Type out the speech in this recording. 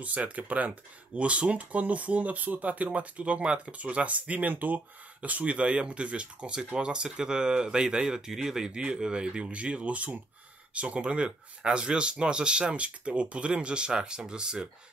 Cética perante o assunto, quando no fundo a pessoa está a ter uma atitude dogmática, a pessoa já sedimentou a sua ideia, muitas vezes preconceituosa, acerca da ideia, da teoria, da ideologia, do assunto. Estão a compreender? Às vezes nós achamos que, ou poderemos achar que estamos a ser